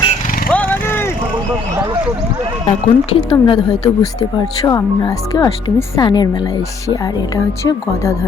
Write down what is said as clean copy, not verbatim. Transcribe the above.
এখন ঠিক তোমরা হয়তো বুঝতে পারছো আমরা আজকে অষ্টমীর স্নানের মেলায় এসেছি। আর এটা হচ্ছে গদাধর।